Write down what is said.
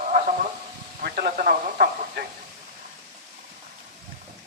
असं म्हणून विठ्ठलाचं नाव घेऊन थांबतो. जय हिंद.